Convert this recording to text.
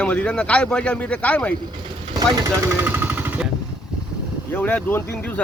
मध्ये त्यांना काय मजा मिळते काय माहिती पाहिजे दरवेळेस. एवढ्या 2-3 दिवसात.